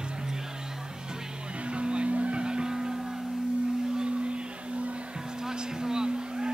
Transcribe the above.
Toxie for a while.